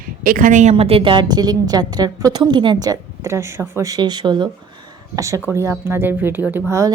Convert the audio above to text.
এখানেই আমাদের দার্জিলিং যাত্রার প্রথম দিনের যাত্রার সফর শেষ হলো। আশা করি আপনাদের ভিডিওটি ভালো।